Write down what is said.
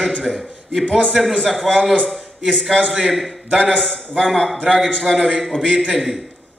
Žrtve. I posebnu zahvalnost iskazujem danas vama, dragi članovi obitelji.